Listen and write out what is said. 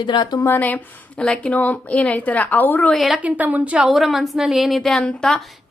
ಇದ್ರ ತುಂಬಾನೇ ಲೈಕ್ ಏನೋ ಏನ್ ಹೇಳ್ತಾರೆ, ಅವರು ಹೇಳಕ್ಕಿಂತ ಮುಂಚೆ ಅವರ ಮನ್ಸಿನಲ್ಲಿ ಏನಿದೆ ಅಂತ.